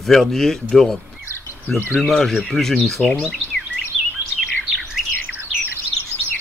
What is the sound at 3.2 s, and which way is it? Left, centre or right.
Bird, centre.